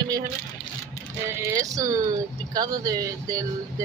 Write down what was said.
Es picado del.